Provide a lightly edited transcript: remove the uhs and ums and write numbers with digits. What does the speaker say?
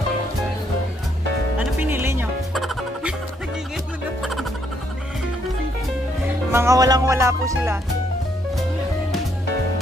Ano pinili nyo? Mga walang-wala po sila.